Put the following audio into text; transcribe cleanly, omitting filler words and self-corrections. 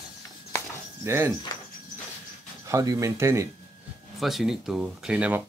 Then, how do you maintain it? First, you need to clean them up.